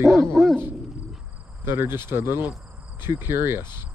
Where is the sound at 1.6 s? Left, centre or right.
Right.